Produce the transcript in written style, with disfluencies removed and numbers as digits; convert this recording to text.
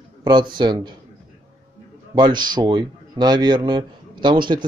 Процент большой, наверное, потому что это